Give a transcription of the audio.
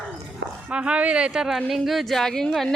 మహావీర్ అయితే running, jogging అన్నీ.